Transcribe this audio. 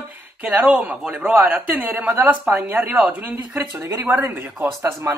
che la Roma vuole provare a tenere, ma dalla Spagna arriva oggi un'indiscrezione che riguarda invece Kostas.